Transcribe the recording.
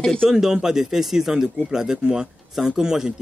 Ne t'étonne donc pas de faire 6 ans de couple avec moi sans que moi je ne te